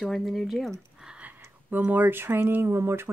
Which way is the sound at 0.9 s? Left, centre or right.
Centre.